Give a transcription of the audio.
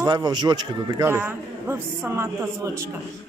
Това е в жлъчката, така ли? Да, в самата жлъчка.